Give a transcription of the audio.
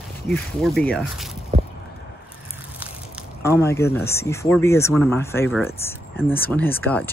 Euphorbia. Oh my goodness, Euphorbia is one of my favorites. And this one has got